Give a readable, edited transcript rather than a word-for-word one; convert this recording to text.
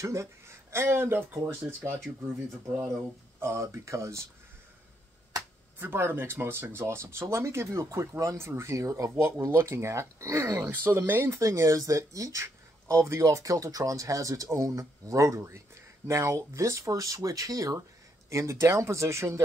Tune it. And of course, it's got your groovy vibrato because vibrato makes most things awesome. So let me give you a quick run through here of what we're looking at. So the main thing is that each of the Off-Kiltertrons has its own rotary. Now, this first switch here, in the down position,